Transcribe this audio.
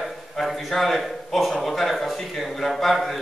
artificiale possono portare a far sì che un gran parte